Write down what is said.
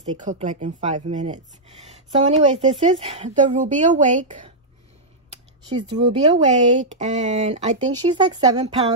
They cook like in 5 minutes. So anyways, this is the Ruby Awake. She's Ruby Awake, and I think she's like 7 pounds.